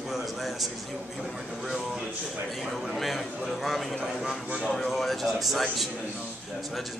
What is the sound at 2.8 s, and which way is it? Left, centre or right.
A man's voice, centre.